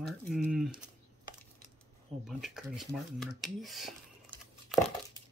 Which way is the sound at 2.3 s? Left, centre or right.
Centre.